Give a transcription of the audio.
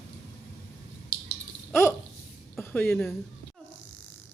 Oh! Oh, yun na.